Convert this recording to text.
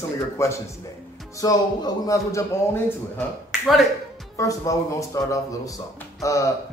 Some of your questions today. So we might as well jump on into it, huh? Run it! First of all, we're gonna start off a little soft.